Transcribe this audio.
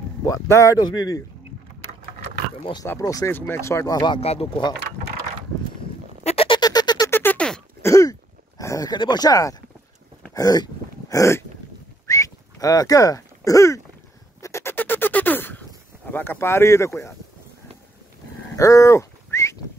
Boa tarde, meus meninos. Vou mostrar pra vocês como é que sorte uma vacada do curral. Cadê bochada? Ei, ei. Aqui. A vaca parida, cunhado. Eu.